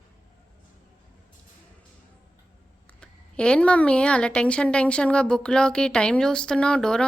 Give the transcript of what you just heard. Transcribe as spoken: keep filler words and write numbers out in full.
ఏం మమ్మీ అలా టెన్షన్ టెన్షన్గా బుక్లోకి టైం చూస్తున్నావు? డోర్.